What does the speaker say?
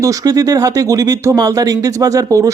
দুষ্কৃতীদের হাতে গুলিবিদ্ধ মালদার ইংরেজবাজার পৌর।